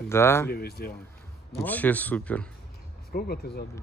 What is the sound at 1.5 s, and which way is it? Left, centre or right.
Speech, centre.